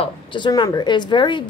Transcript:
Just remember, it is very